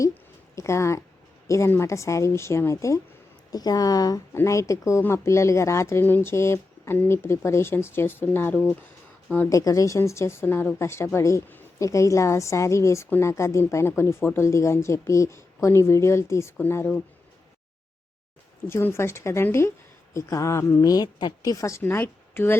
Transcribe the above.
ఇక ఇదన్నమాట శారీ విషయం అయితే. ఇక నైట్కు మా పిల్లలు ఇక రాత్రి నుంచే అన్ని ప్రిపరేషన్స్ చేస్తున్నారు, డెకరేషన్స్ చేస్తున్నారు కష్టపడి. ఇక ఇలా శారీ వేసుకున్నాక దీనిపైన కొన్ని ఫోటోలు దిగని చెప్పి కొన్ని వీడియోలు తీసుకున్నారు. జూన్ 1 కదండి. ఇక May 31 night 12.